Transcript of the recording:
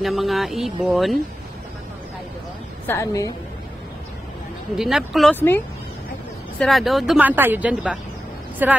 Na mga ibon. Saan, me? Hindi na close, me? Sarado. Dumaan tayo dyan, di ba? Sarado.